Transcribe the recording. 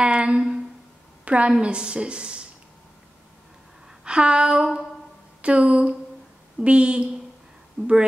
And promises. How to be brave.